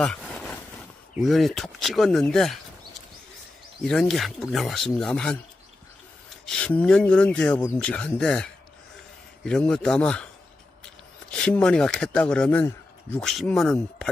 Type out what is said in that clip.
우연히 툭 찍었는데 이런 게 한 뿌리 나왔습니다. 아마 한 10년 그런 되어 봄직한데 이런 것도 아마 10만이가 캤다 그러면 60만원,